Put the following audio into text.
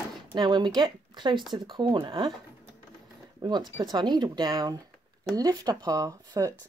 Now when we get close to the corner, we want to put our needle down, lift up our foot